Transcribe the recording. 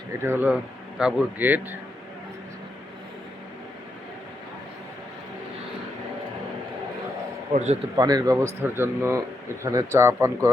এটা হলো তাঁবুর গেট। পর্যাপ্ত পানির ব্যবস্থার জন্য এখানে চা পান করার।